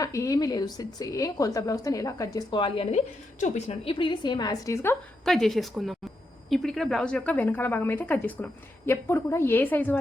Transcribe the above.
ఏమీ లేదు, సేమ్ కొలత బ్లౌజ్తో ఎలా కట్ చేసుకోవాలి అనేది చూపించినాను. ఇప్పుడు ఇది సేమ్ యాజ్ it ఈస్గా కట్ చేసేసుకుందాం. ఇప్పుడు ఇక్కడ బ్లౌజ్ యొక్క వెనకాల భాగం అయితే కట్ చేసుకున్నాం. ఎప్పుడు కూడా ఏ సైజు.